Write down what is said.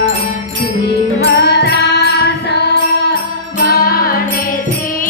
Shivdas.